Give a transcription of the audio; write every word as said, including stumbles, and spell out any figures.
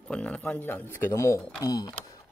こんな感じなんですけども、うん。